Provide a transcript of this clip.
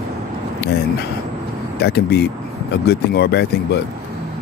And that can be a good thing or a bad thing, but